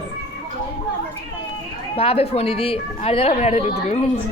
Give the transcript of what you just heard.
బాబాయ్ ఫోన్ ఇది. ఆడి దగ్గర అడుగుతుడు.